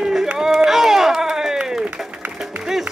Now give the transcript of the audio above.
All right. This